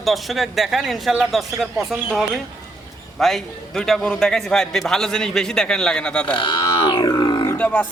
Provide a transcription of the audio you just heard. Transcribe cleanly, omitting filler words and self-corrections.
দর্শকের দেখান, ইনশাল্লাহ দর্শকের পছন্দ হবে। ভাই দুইটা গরু দেখাইছি ভাই, ভালো জিনিস বেশি দেখান লাগে না দাদা। দুইটা।